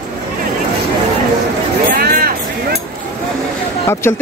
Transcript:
अब चलते।